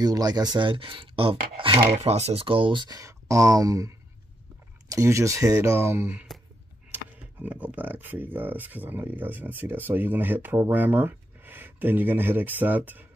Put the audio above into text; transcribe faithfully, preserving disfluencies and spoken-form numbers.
Like I said, of how the process goes. Um, you just hit, um, I'm gonna go back for you guys because I know you guys didn't see that. So you're gonna hit programmer, then you're gonna hit accept.